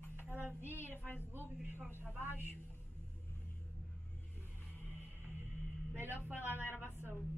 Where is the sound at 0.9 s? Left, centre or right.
Left.